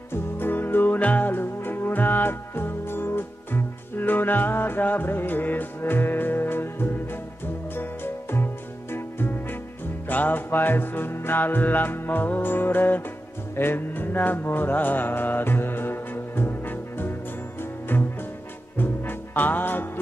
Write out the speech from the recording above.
Tu luna, luna, tu luna caprese, che fai sunnà l'ammore innamorato. A.